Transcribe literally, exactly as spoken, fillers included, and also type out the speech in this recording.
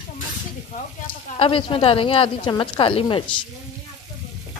अब इसमें डालेंगे आधी चम्मच काली मिर्च।